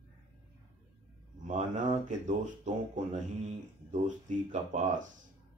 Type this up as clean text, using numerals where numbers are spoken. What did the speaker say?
माना कि दोस्तों को नहीं दोस्ती का पास।